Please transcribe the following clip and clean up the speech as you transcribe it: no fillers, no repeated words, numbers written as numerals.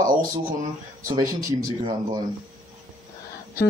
Aussuchen, zu welchem Team sie gehören wollen.